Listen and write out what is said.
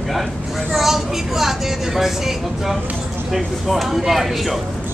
Got it? For all the people out there that are sick. Hooked up. Take the card. Move body. Let's go.